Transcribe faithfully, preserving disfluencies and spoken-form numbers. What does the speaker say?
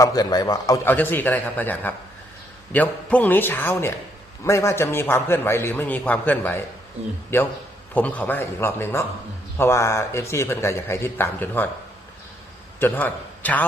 ความเคลื่อนไหวว่าเอาเอาจังซี่ก็ได้ครับอาจารย์ครับ เดี๋ยวพรุ่งนี้เช้าเนี่ย ไม่ว่าจะมีความเคลื่อนไหวหรือไม่มีความเคลื่อนไหว อืม เดี๋ยวผมเข้ามาอีกรอบหนึ่งเนาะเพราะว่า FC เพิ่นก็อยากให้ติดตามจนฮอด จนฮอดเช้า